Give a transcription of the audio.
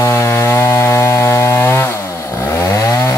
(no speech)